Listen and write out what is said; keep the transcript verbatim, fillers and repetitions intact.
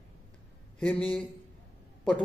हे मी. पटवून.